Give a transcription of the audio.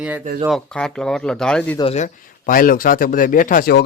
તે જો ખાટલો વાટલો ઢાળી દીધો છે, ભાઈ લોક સાથે બધા બેઠા છે.